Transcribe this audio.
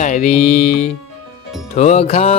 လိုက်သည်။ ထိုအခါ